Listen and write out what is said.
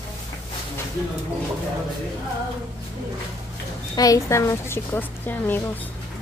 Ahí están los chicos ya, amigos.